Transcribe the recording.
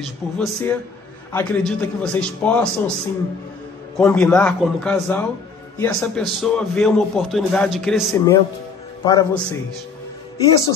Por você, acredita que vocês possam sim combinar como casal e essa pessoa vê uma oportunidade de crescimento para vocês. Isso.